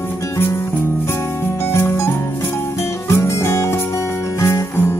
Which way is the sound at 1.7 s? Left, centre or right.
Left.